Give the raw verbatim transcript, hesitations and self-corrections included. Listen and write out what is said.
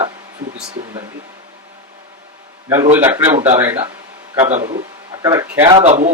చూపిస్తూ ఉందండి. నెల రోజులు అక్కడే ఉంటారు ఆయన, కదలరు. అక్కడ ఖేదము.